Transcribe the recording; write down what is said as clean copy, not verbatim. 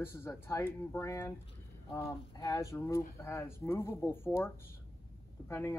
This is a Titan brand, has movable forks depending